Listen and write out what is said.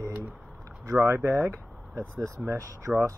A dry bag, that's this mesh